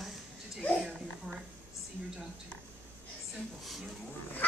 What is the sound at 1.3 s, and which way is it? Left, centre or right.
Speech, centre.